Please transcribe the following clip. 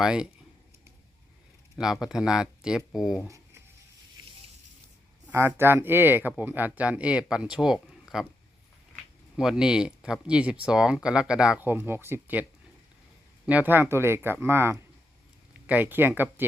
ว้ ลาวพัฒนาเจ๊ปู อาจารย์เอครับผมอาจารย์เอปันโชคครับ งวดนี้ครับ 22 กรกฎาคม 67 แนวทางตัวเลขกลับมา ใกล้เคียงกับเจ